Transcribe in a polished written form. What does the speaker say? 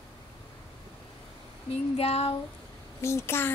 Mingau. Mingau.